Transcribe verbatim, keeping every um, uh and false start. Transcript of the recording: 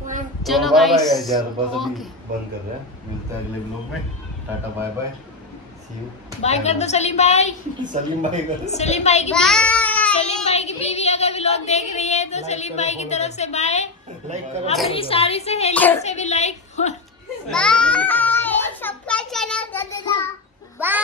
चलो गाइस यार, बस अभी बंद कर रहे हैं, मिलते हैं अगले ब्लॉग में। Tata bye bye, see you. Bye कर दो सलीम भाई। सलीम भाई कर सलीम भाई की सलीम भाई की बीवी अगर व्लॉग देख रही है तो सलीम भाई की तरफ से बाय। अपनी सारी सहेलियों से भी like. Bye, subscribe channel कर देना। बाय।